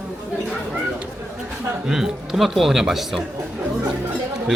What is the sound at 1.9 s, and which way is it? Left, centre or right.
Speech, centre.